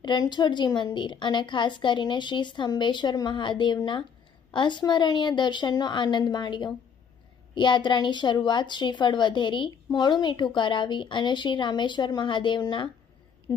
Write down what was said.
રણછોડજી મંદિર અને ખાસ કરીને શ્રી સ્તંભેશ્વર મહાદેવના અસ્મરણીય દર્શનનો આનંદ માણ્યો. યાત્રાની શરૂઆત શ્રીફળ વધેરી, મોડું મીઠું કરાવી અને શ્રી રામેશ્વર મહાદેવના.